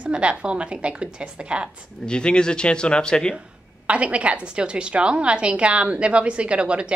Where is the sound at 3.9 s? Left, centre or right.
Right.